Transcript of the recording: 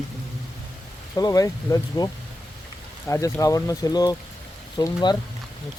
ચલો ભાઈ, let's go. આજે શ્રાવણનો છેલ્લો સોમવાર.